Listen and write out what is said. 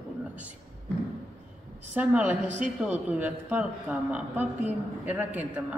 Kunnaksi. Samalla he sitoutuivat palkkaamaan papin ja rakentamaan.